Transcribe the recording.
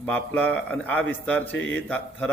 બાપલા અને આ વિસ્તાર છે એ થરા.